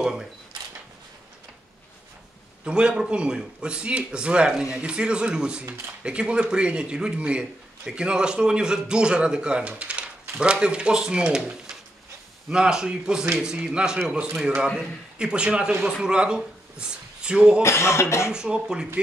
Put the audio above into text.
Тому я пропоную оці звернення і ці резолюції, які були прийняті людьми, які налаштовані вже дуже радикально, брати в основу нашої позиції, нашої обласної ради і починати обласну раду з цього наболівшого політичного.